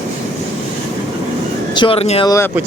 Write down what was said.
Чорні ЛВ.